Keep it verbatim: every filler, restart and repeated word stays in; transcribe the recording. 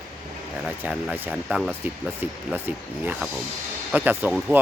แต่ละชั้นละชั้นตั้งละสิบละสิบละสิบอย่างเงี้ยครับผมก็จะส่งทั่ว